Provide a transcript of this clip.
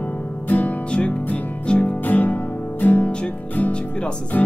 İn çık in çık in, in çık in çık. Biraz hızlı.